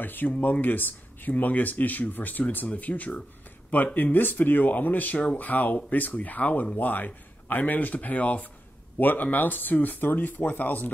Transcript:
A humongous, humongous issue for students in the future. But in this video, I want to share how and why I managed to pay off what amounts to $34,000